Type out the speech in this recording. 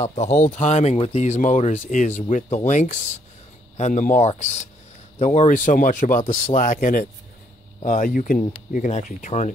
The whole timing with these motors is with the links and the marks. Don't worry so much about the slack in it. You can actually turn it.